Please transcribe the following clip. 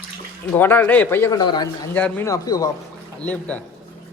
இங்கே கொண்டாடே பையன் கொண்ட ஒரு அஞ்சாறு மீன் அப்படியே அள்ளி விட்டேன்.